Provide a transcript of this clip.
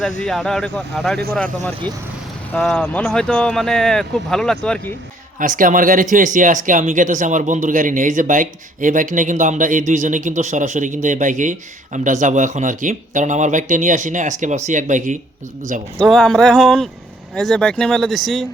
আজি আড়াআড়ি করা আর কি, মনে হয়তো মানে খুব ভালো লাগতো আর কি। আজকে আমার গাড়ি থুয়েছি, আজকে আমি গেতেছি আমার বন্ধুর গাড়ি নিয়ে। এই যে বাইক, এই বাইক নিয়ে কিন্তু আমরা এই দুইজনে কিন্তু সরাসরি কিন্তু এই বাইকেই আমরা যাব এখন আর কি, কারণ আমার বাইকটা নিয়ে আসি না, আজকে ভাবছি এক বাইকেই যাব। তো আমরা এখন এই যে বাইক নিয়ে মেলে দিছি।